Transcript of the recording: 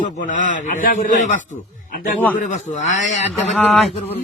না, করে বাস্তু, করে বাস্তু। আয় আড্ডা।